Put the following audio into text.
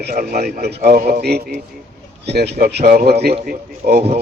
সম্মানিত সভাপতি, শ্রেষ্ঠ সভাপতি ও।